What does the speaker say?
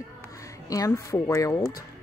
And foiled.